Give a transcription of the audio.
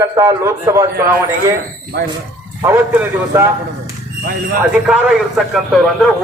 ಲೋಕಸಭಾ ಚುನಾವಣೆಗೆ ಅವತ್ತಿನ ದಿವಸ ಅಧಿಕಾರ ಇರ್ತಕ್ಕಂಥವ್ರು ಅಂದ್ರೆ.